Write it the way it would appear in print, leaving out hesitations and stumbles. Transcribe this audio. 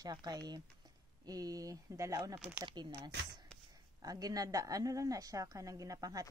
Siya kay i dalaon na pud sa Pinas. Ginada ano lang na siya kanang ginapanghatid.